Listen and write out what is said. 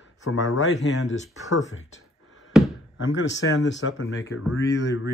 For my right hand is perfect. I'm going to sand this up and make it really, really